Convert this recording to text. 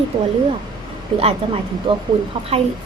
ตัวเลือก หรืออาจจะหมายถึงตัวคุณ เพราะไพ่